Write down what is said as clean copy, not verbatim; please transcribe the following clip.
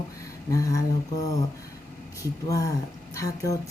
นะคะแล้วก็ คิดว่าถ้าก็